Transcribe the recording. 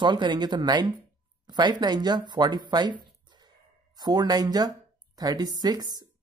Solve करेंगे तो 9 5 9 जा 45, 4 9 जा 36।